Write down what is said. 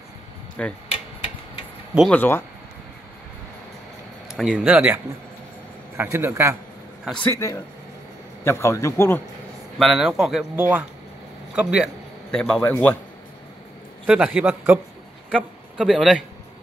Đây, bốn con gió, nhìn rất là đẹp nhé. Hàng chất lượng cao, hàng xịn đấy, nhập khẩu từ Trung Quốc luôn. Và là nó có cái bo cấp điện để bảo vệ nguồn, tức là khi bác cấp điện vào đây.